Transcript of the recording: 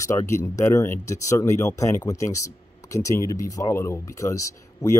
Start getting better, and certainly don't panic when things continue to be volatile, because we